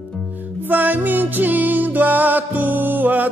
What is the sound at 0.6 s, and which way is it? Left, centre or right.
Music, right.